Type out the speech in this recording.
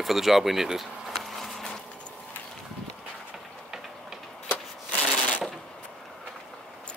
For the job we needed.